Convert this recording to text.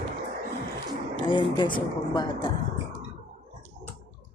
Ayan guys, ang pambata.